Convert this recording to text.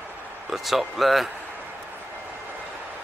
The top there.